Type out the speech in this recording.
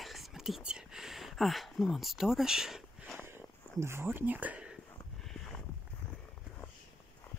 Смотрите. А, ну он сторож, дворник.